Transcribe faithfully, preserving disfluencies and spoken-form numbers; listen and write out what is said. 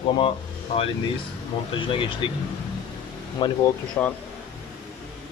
Toplama halindeyiz. Montajına geçtik. Manifoldu şu an.